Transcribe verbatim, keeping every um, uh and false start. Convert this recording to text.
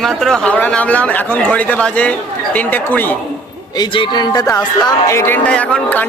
মাত্র হাওড়া নামলাম, এখন ঘড়িতে বাজে তিনটে কুড়ি। এই যে ট্রেনটাতে আসলাম, এই ট্রেনটাই এখন।